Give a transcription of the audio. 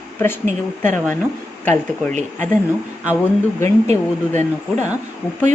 ಪ್ರಶ್ನೆಗೆ ಉತ್ತರವನ್ನು ಕಲಿತುಕೊಳ್ಳಿ. ಅದನ್ನು ಆ ಒಂದು ಗಂಟೆ ಓದುವುದನ್ನು ಕೂಡ.